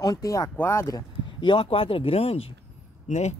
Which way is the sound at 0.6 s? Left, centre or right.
Left.